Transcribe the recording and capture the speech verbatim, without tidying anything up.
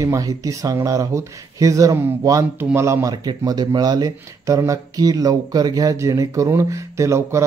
माहिती सांगणार आहोत. हे जर वाण तुम्हाला मार्केटमध्ये मिळाले तर नक्की लवकर घ्या, जेणेकरून ते लवकरात.